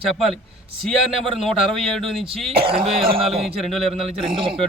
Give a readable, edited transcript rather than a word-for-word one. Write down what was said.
చెప్పాలి. CR number 167 నుంచి 2024 నుంచి 2024 నుంచి 237.